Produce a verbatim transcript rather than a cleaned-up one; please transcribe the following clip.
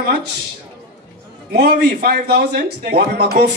Much. Movi five thousand. Thank you. Wapi makofi?